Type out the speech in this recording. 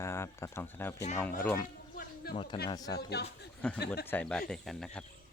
ครับตาทองชาแนลพี่น้องมาร่วม โมทนาสาธุ บุญใส่บาตรด้วยกันนะครับ